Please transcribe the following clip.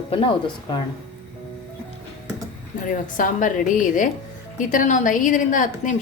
ಸೊಪ್ಪನ್ನು ಉದಿಸ್ಕೊಳ್ಳೋಣ. ನೋಡಿ, ಇವಾಗ ಸಾಂಬಾರು ರೆಡಿ ಇದೆ. ಈ ಥರ ನಾವು ಒಂದು 5ರಿಂದ 10 ನಿಮಿಷ.